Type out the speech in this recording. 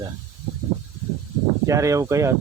ત્યારે એવું કહ્યા.